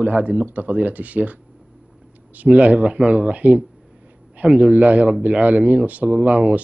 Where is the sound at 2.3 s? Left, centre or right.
Right.